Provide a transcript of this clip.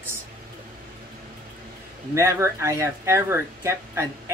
Never I have ever kept an